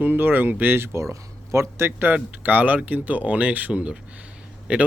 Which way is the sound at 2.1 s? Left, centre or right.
Right.